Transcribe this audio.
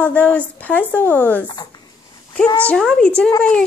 All those puzzles. Good job, you did it by